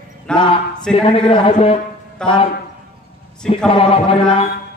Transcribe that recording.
না, সেখানে গেলে হয়তো তার শিক্ষার অভাব হবে না।